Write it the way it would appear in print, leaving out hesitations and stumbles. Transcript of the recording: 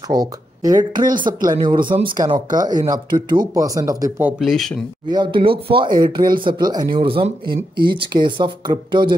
Stroke. Atrial septal aneurysms can occur in up to 2% of the population. We have to look for atrial septal aneurysm in each case of cryptogenic